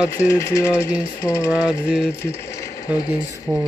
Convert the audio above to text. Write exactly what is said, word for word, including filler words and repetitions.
Against against.